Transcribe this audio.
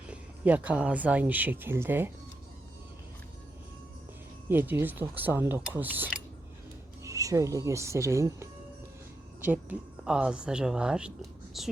Yaka ağzı aynı şekilde. 799. Şöyle göstereyim. Cep ağızları var.